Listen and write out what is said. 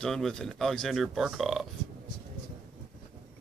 Done with an Aleksander Barkov.